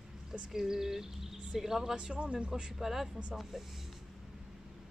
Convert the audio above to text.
Parce que c'est grave rassurant, même quand je suis pas là, elles font ça en fait.